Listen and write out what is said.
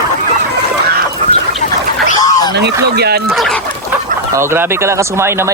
Pag nangitlog yan, oh, grabe kalakas kumain na.